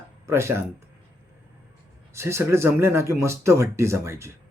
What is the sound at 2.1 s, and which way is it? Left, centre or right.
Speech, centre.